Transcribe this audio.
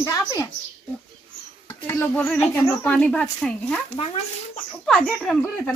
Da apeya? तो ये लोग बोल रहे हैं कि हम लोग पानी भात खाएंगे, हाँ? Opa jet rem buri tana.